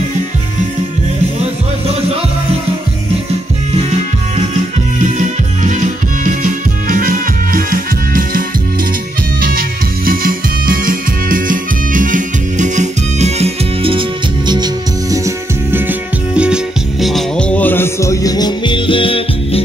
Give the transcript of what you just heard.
Eso, eso, eso, eso. Ahora soy un humilde.